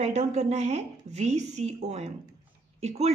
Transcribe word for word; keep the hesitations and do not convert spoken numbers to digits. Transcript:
Write down करना है V C O M equal.